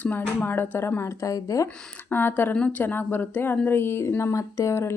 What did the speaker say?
ಮಾಡಿ ಮಾಡೋ ಥರ ಮಾಡ್ತಾಯಿದ್ದೆ. ಆ ಥರನೂ ಚೆನ್ನಾಗಿ ಬರುತ್ತೆ. ಅಂದರೆ ಈ ನಮ್ಮ ಅತ್ತೆಯವರೆಲ್ಲ.